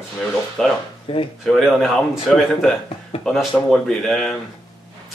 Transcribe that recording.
Som jag gjorde 8 då. Okej. Så jag är redan i hamn, så jag vet inte vad nästa mål blir. Det.